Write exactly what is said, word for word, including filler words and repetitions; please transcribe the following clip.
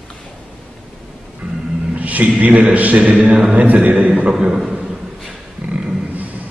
Mm, sì, vivere serenamente direi proprio. Mm,